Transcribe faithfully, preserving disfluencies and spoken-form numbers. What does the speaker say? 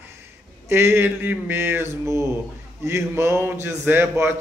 Ele mesmo, irmão de Zé Botinha.